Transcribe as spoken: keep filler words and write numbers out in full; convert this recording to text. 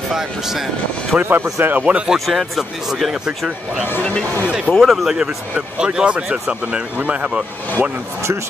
Five percent. twenty-five percent, a one in four chance of, of getting a picture. But what if, like, if, it's, if Greg Garvin said something, then we might have a one in two.